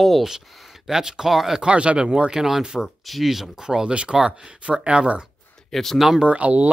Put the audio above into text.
That's cars I've been working on for, geez, I'm crow, this car forever. It's number 11.